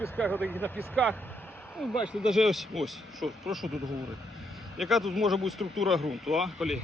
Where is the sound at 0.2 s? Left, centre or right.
Left.